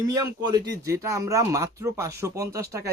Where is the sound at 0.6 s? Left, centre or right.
Right.